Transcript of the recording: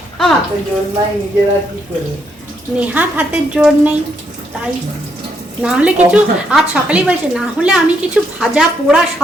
হাতে জোর নাই নিজের, আর কি করবে? নেহাত হাতের জোর নেই তাই, না হলে কিছু আজ সকালেই বলছে, না হলে আমি কিছু ভাজা পোড়া।